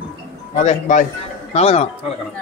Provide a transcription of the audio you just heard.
Okay, by. നാളെ കാണാം. നാളെ കാണാം.